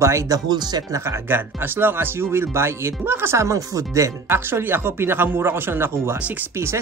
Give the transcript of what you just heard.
Buy the whole set na kaagad. As long as you will buy it, mga kasamang food din. Actually, ako, pinakamura ko siyang nakuha. 6 pieces.